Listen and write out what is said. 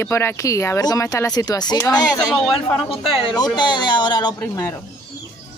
Por aquí, a ver cómo está la situación. Ustedes, somos huérfanos ustedes. Ustedes ahora lo primero.